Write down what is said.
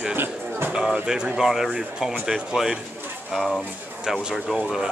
They've rebounded every opponent they've played. That was our goal, to